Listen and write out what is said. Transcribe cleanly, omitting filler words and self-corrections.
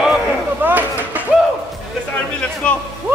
Woo! Let's Army, let's go!